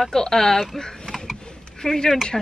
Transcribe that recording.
Buckle up. We don't trust.